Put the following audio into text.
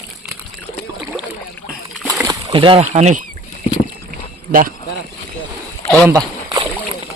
ఇట్రా అనిల్, దా పోదాంపా.